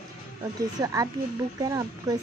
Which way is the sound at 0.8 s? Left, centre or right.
Centre.